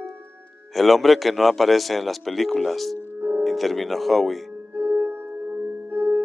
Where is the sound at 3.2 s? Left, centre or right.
Right.